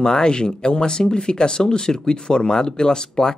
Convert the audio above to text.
Imagem é uma simplificação do circuito formado pelas placas.